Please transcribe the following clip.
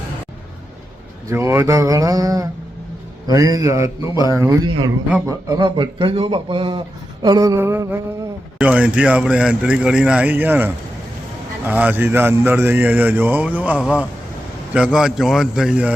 જોવો તો ખરા, કઈ જાતનું બાયણું છે. આના ભટકાઈ જો બાપા. અરે અરે અરે. જો અહીંથી આપણે એન્ટ્રી કરીને આવી ગયા ને, આ સીધા અંદર જઈએ છે. જોવો, બધું આખા ચકાચોંચ થઈ જાય.